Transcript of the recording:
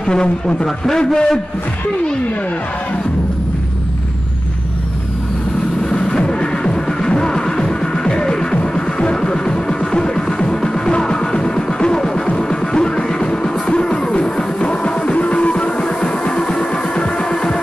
Vorstellung unserer Krefeld Pinguine.